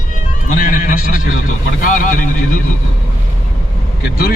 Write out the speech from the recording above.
મને એણે પ્રશ્ન કર્યો હતો, પડકાર કરીને કીધું હતું કે.